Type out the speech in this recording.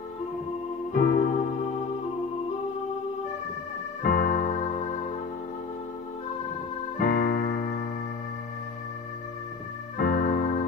(no speech)